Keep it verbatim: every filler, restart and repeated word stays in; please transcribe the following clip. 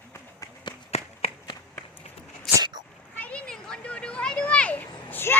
ใครที่หนึ่งคนดูดูให้ด้วย